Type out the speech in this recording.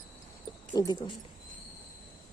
ఇదిగోండి.